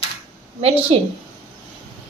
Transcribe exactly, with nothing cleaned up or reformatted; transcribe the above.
Medicine.